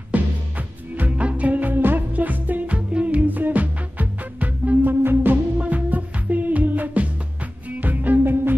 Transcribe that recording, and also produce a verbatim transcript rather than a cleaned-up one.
I tell you life just ain't easy. Man and woman, I feel it. And then the